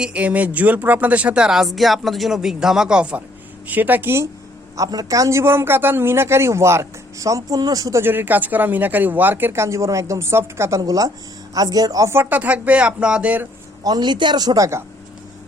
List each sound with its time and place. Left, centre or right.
0.0 s speech: centre
4.8 s a man's voice: right
5.4 s speech: right
8.0 s speech: right
10.8 s speech: right
12.0 s speech: right
13.8 s speech: right